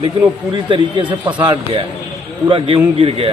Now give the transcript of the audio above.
लेकिन वो पूरी तरीके से पसाट गया है, पूरा गेहूं गिर गया।